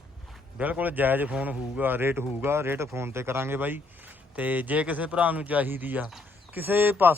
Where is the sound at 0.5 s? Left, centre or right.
Right.